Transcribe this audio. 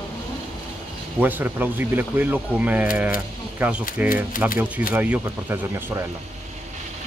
Può essere plausibile quello come il caso che l'abbia uccisa io per proteggere mia sorella.